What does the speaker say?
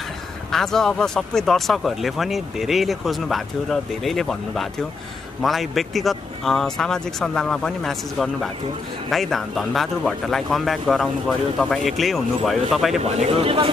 आज अब सबै दर्शकहरूले पनि धेरैले खोज्नु भएको थियो र धेरैले भन्नुभएको थियो, मलाई व्यक्तिगत सामाजिक सञ्जालमा पनि म्यासेज गर्नुभएको थियो, दाइ धनबहादुर भट्टलाई कमब्याक गराउनु पर्यो, तपाईँ एक्लै हुनुभयो, तपाईँले भनेको।